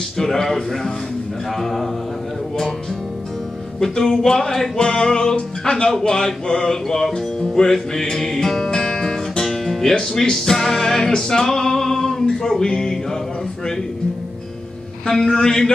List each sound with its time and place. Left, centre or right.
0.2 s music: centre
1.6 s a man's voice: centre
3.8 s music: centre
15.0 s music: centre